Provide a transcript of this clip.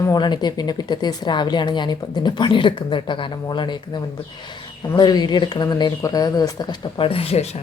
മോളെണീറ്റ് പിന്നെ പിറ്റത്തെ ദിവസം രാവിലെയാണ് ഞാനിപ്പോൾ ഇതിന്റെ പണിയെടുക്കുന്നത് കേട്ടോ. കാരണം മോളെണീക്കുന്ന മുൻപ് നമ്മളൊരു വീഡിയോ എടുക്കണമെന്നുണ്ടെങ്കിൽ കുറേ ദിവസത്തെ കഷ്ടപ്പാടിന് ശേഷമാണ്.